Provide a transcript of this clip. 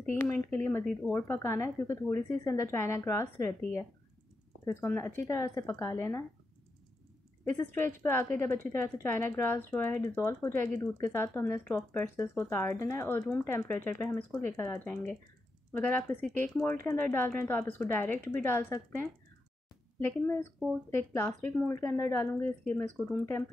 3 minute के लिए मज़ीद और पकाना है, क्योंकि थोड़ी सी इसके अंदर चाइना ग्रास रहती है। तो इसको हमने अच्छी तरह से पका लेना है। इस स्टेज पर आके जब अच्छी तरह से चाइना ग्रास जो है डिज़ोल्व हो जाएगी दूध के साथ, तो हमने स्टोव पर से इसको उतार देना है और रूम टेम्परेचर पर हम इसको लेकर आ जाएंगे। अगर आप किसी केक मोल्ड के अंदर डाल रहे हैं तो आप इसको डायरेक्ट भी डाल सकते हैं, लेकिन मैं इसको एक प्लास्टिक मोल्ड के अंदर डालूँगी, इसलिए मैं इसको रूम टेम्परेचर।